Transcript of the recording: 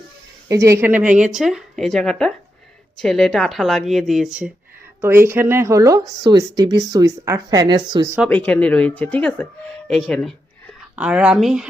এই যে এখানে ভেঙেছে, এই জায়গাটা ছেলে এটা আঠা লাগিয়ে দিয়েছে। তো এইখানে হলো সুইচ, টিভির সুইচ আর ফ্যানের সুইচ সব এখানে রয়েছে, ঠিক আছে, এইখানে। আর আমি